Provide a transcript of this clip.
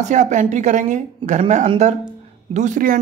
से आप एंट्री करेंगे घर में अंदर, दूसरी।